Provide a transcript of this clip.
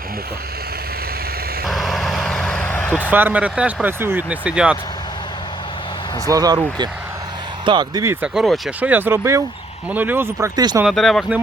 Муха. Тут фермери теж працюють, не сидять зложа руки. Так, дивіться, коротше, що я зробив? Моніліозу практично на деревах немає.